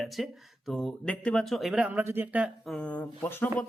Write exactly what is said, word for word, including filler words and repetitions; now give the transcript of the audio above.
আছে। তো দেখতে পাচ্ছ, এবারে আমরা যদি একটা প্রশ্নপত্র।